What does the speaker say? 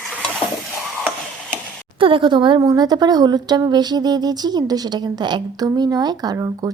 তো দেখো, তোমাদের মনে হতে পারে হলুদটা আমি বেশি দিয়ে দিয়েছি, কিন্তু সেটা কিন্তু একদমই নয়, কারণ।